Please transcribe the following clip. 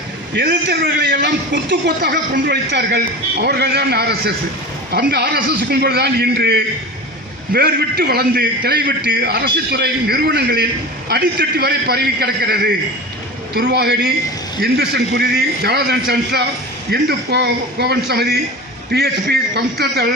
எதிர்த்தவர்களை எல்லாம் கொத்து கொத்தாக கொன்று வைத்தார்கள். அவர்கள் தான் RSS. அந்த RSS கும்பல் தான் இன்று வேர் விட்டு வளர்ந்து கிளை விட்டு அரசு துறை நிறுவனங்களில் அடித்தட்டு வரை பரவி கிடக்கிறது. துர்வாகினி, இந்துசன் குருதி, ஜனாதன் சன்ஸ்தா, இந்து கோவன் சமிதி, PHP, பங்கதள்.